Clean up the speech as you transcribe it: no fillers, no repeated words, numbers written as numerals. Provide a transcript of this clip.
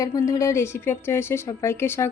বন্ধুরা, recipe of চয়েসে সবাইকে স্বাগত।